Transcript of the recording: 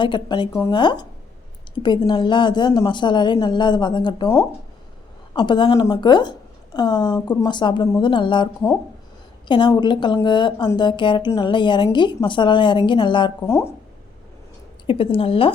Cut பண்ணிக்கோங்க. இப்போ இது நல்லா அது அந்த மசாலாலே நல்லா அது வதங்கட்டும். அப்போ தாங்க நமக்கு குருமா சாப்பிடும்போது நல்லாயிருக்கும். ஏன்னா உருளைக்கிழங்கு அந்த கேரட்டில் நல்லா இறங்கி மசாலாலாம் இறங்கி நல்லாயிருக்கும். இப்போ இது நல்லா.